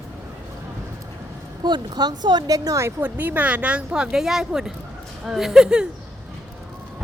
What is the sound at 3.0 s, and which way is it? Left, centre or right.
Speech, right.